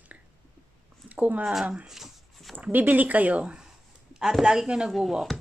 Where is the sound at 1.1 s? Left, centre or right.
Right.